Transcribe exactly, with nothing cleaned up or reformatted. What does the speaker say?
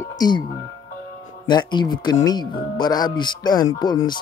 Evil. Not Evel Knievel, but I be stunned pulling.